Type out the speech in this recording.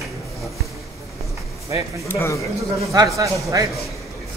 Sir sir right.